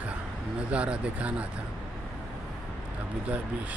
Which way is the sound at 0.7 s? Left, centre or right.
Centre.